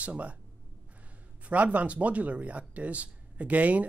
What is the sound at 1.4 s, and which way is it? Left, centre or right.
Speech, right.